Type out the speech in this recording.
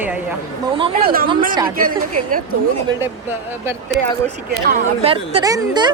നമ്മളെ വിളിക്കാൻ നിങ്ങൾക്ക് എങ്ങനെ തോന്നി ഇവളുടെ ബർത്ത്ഡേ ആഘോഷിക്കാൻ? ബർത്ത്ഡേ എന്ത്?